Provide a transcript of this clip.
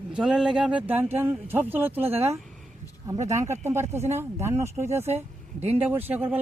জলের লেগে আমরা ধান টান সব জলের তোলা জায়গা, আমরা ধান কাটতে পারতেছি না, ধান নষ্ট হইতেছে, ড্রেনটা পরিষ্কার করবার।